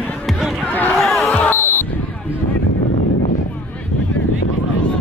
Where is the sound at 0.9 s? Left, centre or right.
Centre.